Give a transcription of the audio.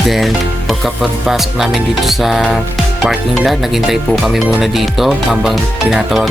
Then, pagkapasok namin dito sa parking lot, naghintay po kami muna dito habang tinatawagan.